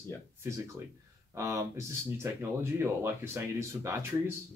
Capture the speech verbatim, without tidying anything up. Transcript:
Yeah. Physically. Um, is this new technology, or like you're saying, it is for batteries?